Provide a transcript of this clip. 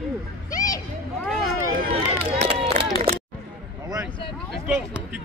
All right, let's go. Keep